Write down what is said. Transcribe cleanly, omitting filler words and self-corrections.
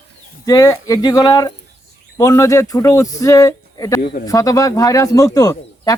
যে এগ্রিকোলার পণ্য যে ছোট উৎসে এটা শতভাগ ভাইরাস মুক্ত।